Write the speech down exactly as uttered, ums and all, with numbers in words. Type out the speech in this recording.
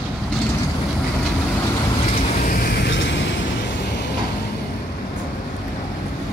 (no speech)